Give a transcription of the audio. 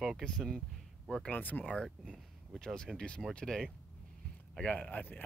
Focus and work on some art, which I was going to do some more today. I